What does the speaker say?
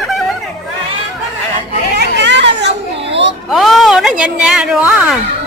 Ô, nó nhìn nè rồi.